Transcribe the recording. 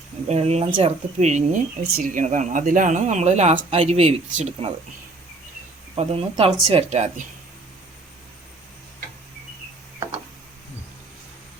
വെള്ളം ചേർത്ത് പിഴിഞ്ഞ് വെച്ചിരിക്കുന്നതാണ്. അതിലാണ് നമ്മൾ ലാസ്റ്റ് അരി വേവിച്ചെടുക്കുന്നത്. അപ്പോൾ അതൊന്ന് തിളച്ച് വരട്ടെ ആദ്യം.